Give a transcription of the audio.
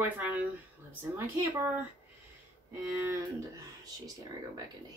Boyfriend lives in my camper, and she's getting ready to go back into